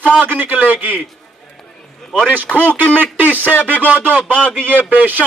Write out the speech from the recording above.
फाग निकलेगी। और इस खूह की मिट्टी से भिगो दो बाग ये बेशक।